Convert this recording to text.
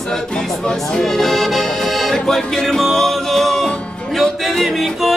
Satisfacción. De cualquier modo, yo te di mi corazón.